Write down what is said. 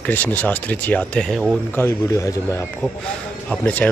कृष्ण शास्त्री जी आते हैं, वो उनका भी वीडियो है जो मैं आपको अपने चैनल।